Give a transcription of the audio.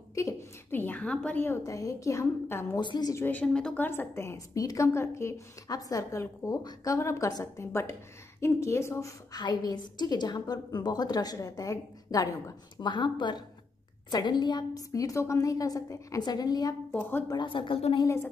ठीक है, तो यहाँ पर ये होता है कि हम मोस्टली सिचुएशन में तो कर सकते हैं, स्पीड कम करके आप सर्कल को कवर अप कर सकते हैं, but in case of highways, ठीक है, जहाँ पर बहुत रश रहता है गाड़ियों का, वहाँ पर सडनली आप स्पीड तो कम नहीं कर सकते एंड सडनली आप बहुत बड़ा सर्कल तो नहीं ले सकते।